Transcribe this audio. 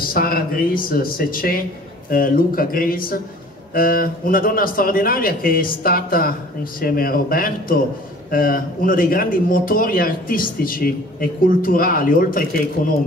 Sara Gris, se c'è, Luca Gris, una donna straordinaria che è stata insieme a Roberto uno dei grandi motori artistici e culturali, oltre che economici.